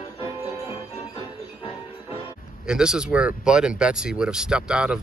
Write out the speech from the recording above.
And this is where Bud and Betsy would have stepped out of